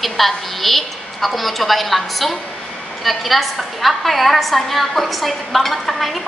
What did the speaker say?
Tadi aku mau cobain langsung, kira-kira seperti apa ya rasanya. Aku excited banget karena ini.